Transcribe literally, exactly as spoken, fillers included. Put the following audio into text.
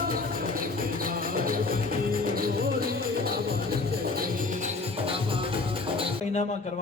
મહિનામાં કરવા.